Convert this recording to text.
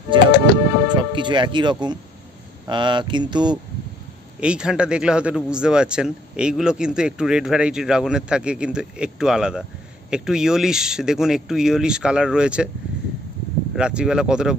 যেরকম সব কিছু একই রকম, কিন্তু এইখানটা দেখলে হয়তো একটু বুঝতে পারছেন, এইগুলো কিন্তু একটু রেড ভ্যারাইটি ড্রাগনের থাকে, কিন্তু একটু আলাদা, একটু ইয়েলিশ। দেখুন একটু ইয়েলিশ কালার রয়েছে। রাত্রিবেলা কতটা